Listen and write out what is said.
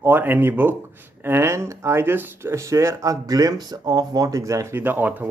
or any book, and I just share a glimpse of what exactly the author